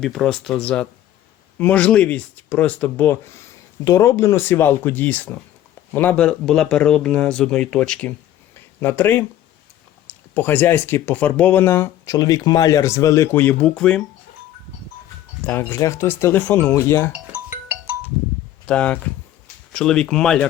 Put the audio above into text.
Просто за можливість, просто бо дороблену сівалку дійсно. Вона була перероблена з одної точки на три. По-хазяйськи пофарбована. Чоловік маляр з великої букви. Так, вже хтось телефонує. Так. Чоловік маляр.